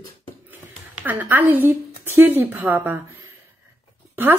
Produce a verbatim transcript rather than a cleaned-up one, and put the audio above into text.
An alle Lieb- Tierliebhaber, passt